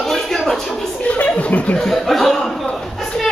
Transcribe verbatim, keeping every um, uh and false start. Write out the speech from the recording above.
Aski.